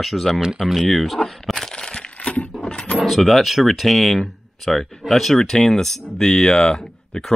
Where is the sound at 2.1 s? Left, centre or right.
Left.